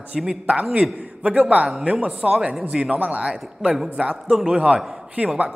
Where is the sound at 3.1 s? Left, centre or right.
Right.